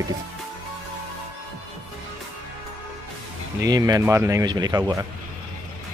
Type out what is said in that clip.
ये Myanmar language में लिखा हुआ है।